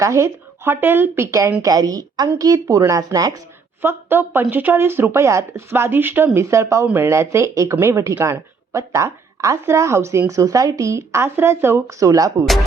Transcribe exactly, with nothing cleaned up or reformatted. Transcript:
आहेत hotel pick and carry Ankit Purna snacks. फक्त पंचेचाळीस रुपयात स्वादिष्ट मिसळपाव मिळण्याचे एकमेव ठिकाण. पत्ता: आसरा हाऊसिंग सोसायटी, आसरा चौक, सोलापूर.